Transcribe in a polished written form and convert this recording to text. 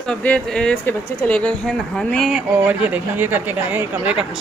अब इसके बच्चे चले गए हैं नहाने और ये देखें ये करके गए हैं ये कमरे का।